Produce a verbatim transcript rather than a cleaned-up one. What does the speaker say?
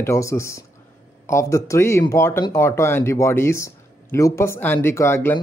Of the three important autoantibodies, lupus anticoagulant.